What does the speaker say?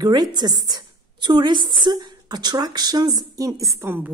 Greatest tourists attractions in Istanbul.